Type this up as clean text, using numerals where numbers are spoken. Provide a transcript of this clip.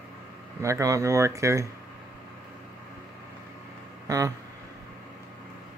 Not gonna let me work, kitty. Huh?